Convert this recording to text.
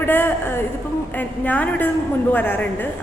ഇവിടെ ഇതിപ്പം ഞാനിവിടെ മുൻപ് വരാറുണ്ട്.